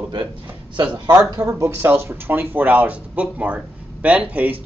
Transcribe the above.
Bit. It says a hardcover book sells for $24 at the Bookmart. Ben pays